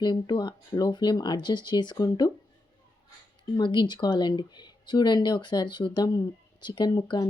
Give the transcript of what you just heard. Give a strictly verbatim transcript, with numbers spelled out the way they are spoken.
Flame to low flame adjust చేసుకుంటూ మగ్గించుకోవాలండి. చూడండి, ఒకసారి చూద్దాం చికెన్ ముక్క.